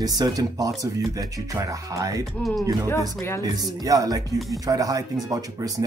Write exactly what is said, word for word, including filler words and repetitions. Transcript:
There's certain parts of you that you try to hide. You know, Mm, yeah, there's, reality. there's yeah, like you, you try to hide things about your personality.